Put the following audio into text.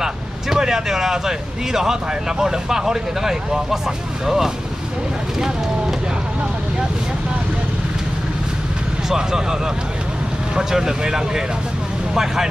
啦，这尾掠著啦，做你落好台，若无200块，你加当来还我，我送你就好啊。算了算了算了，我招两个人客啦，莫开。